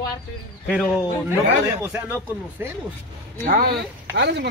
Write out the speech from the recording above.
Pero no podemos, o sea, no conocemos. Ah.